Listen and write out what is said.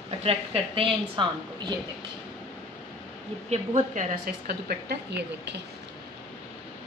Attract करते हैं इंसान को। ये देखें, ये बहुत प्यारा सा इसका दुपट्टा, ये देखें।